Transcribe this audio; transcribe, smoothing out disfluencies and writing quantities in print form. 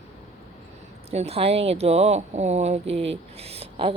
좀 다행히도 여기.